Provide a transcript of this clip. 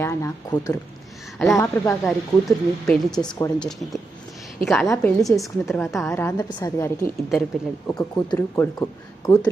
కూతురు. అలా రమాప్రభ గారి కూతుర్ని పెళ్లి చేసుకోవడం జరిగింది. ఇక అలా పెళ్లి చేసుకున్న తర్వాత రాజేంద్ర ప్రసాద్ గారికి ఇద్దరు పిల్లలు, ఒక కూతురు, కొడుకు. కూతురు.